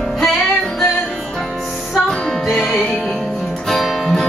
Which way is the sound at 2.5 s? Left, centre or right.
Centre.